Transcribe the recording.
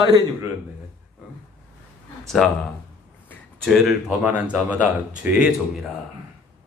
사이렌이 울렸네. 자, 죄를 범하는 자마다 죄의 종이라.